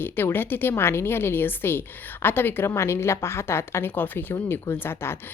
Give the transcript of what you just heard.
तेवढ्यात तिथे मानिनी आलेली असते. आता विक्रम मानिनीला पाहतात आणि कॉफी घेऊन निघून जातात.